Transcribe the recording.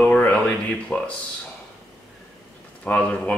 Lower LED plus. Put the positive one.